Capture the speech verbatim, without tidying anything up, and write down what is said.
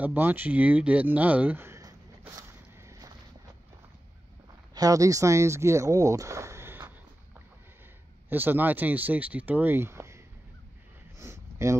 A bunch of you didn't know how these things get oiled. It's a nineteen sixty-three, and